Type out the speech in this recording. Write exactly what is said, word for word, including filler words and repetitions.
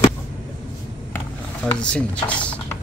Five inches.